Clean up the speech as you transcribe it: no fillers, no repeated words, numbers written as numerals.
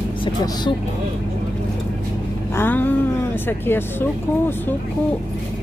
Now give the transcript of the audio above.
Isso aqui é suco? Ah, esse aqui é suco.